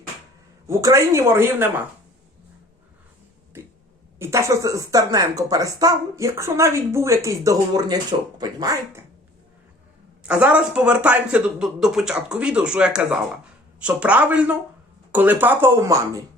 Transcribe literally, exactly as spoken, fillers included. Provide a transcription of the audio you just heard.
В Україні ворогів нема. І те, що Стерненко перестав, якщо навіть був якийсь договорнячок, понімаєте? А зараз повертаємося до, до, до початку відео, що я казала. Що правильно, коли папа у мамі.